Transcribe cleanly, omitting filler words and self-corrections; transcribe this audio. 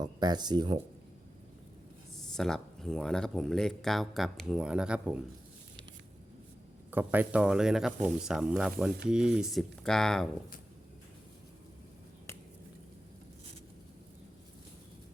ออก846 สลับหัวนะครับผมเลข 9 กลับหัวนะครับผม ก็ไปต่อเลยนะครับผมสำหรับวันที่ 19